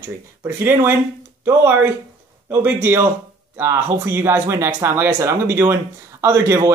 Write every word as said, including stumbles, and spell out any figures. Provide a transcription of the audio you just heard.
But if you didn't win, don't worry. No big deal. Uh, hopefully you guys win next time. Like I said, I'm gonna be doing other giveaways.